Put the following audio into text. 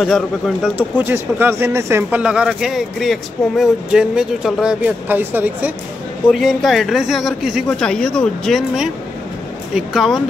2000 रुपये क्विंटल। तो कुछ इस प्रकार से इनने सैंपल लगा रखे हैं एग्री एक्सपो में उज्जैन में, जो चल रहा है अभी 28 तारीख से। और ये इनका एड्रेस है, अगर किसी को चाहिए तो उज्जैन में 51।